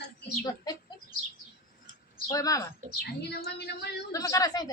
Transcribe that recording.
होय मामा. आणि हिनं मम्मीनं मळली. तुम्ही करा सांगितलं.